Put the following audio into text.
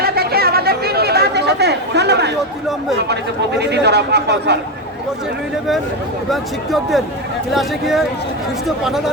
থেকে আমাদের তিনটি বাস এসেছে। ধন্যবাদ। অবিলম্বে সম্মানিত প্রতিনিধি জনাব আকবর স্যার। অবশ্যই মেনে নেবেন এবং শিক্ষকদের ক্লাসে গিয়ে সুস্থ পাঠাদান।